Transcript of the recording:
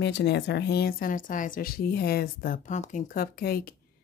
Mentioned as her hand sanitizer, she has the pumpkin cupcake.